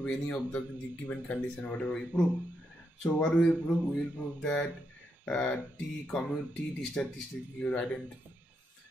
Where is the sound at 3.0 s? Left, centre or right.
Left.